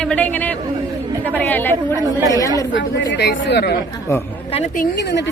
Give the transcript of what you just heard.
ഇവിടെ ഇങ്ങനെ എന്താ പറയാ, എല്ലാവർക്കും കൂടി നിന്ന് ചെയ്യാനുള്ളൊരു ബുദ്ധിമുട്ട്, കാരണം തിങ്ങി നിന്നിട്ട്.